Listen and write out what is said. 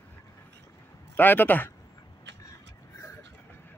Ta, ito ta.